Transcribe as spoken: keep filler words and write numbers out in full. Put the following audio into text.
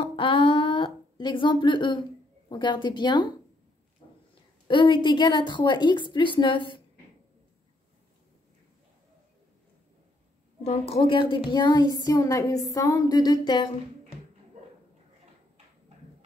À l'exemple E. Regardez bien. E est égal à trois x plus neuf. Donc, regardez bien, ici, on a une somme de deux termes.